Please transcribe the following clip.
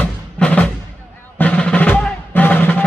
(no speech)